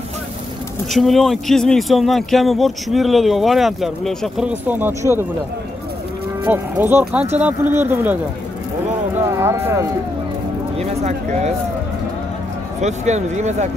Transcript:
3 million 200 ming so'mdan kami bor, tushib beriladigan variantlar. Bular o'sha Qirg'izistondan tushadi bular. Xo'p, bozor qanchadan pul berdi bularga? Bozor har xil 28. Sotganimiz 28.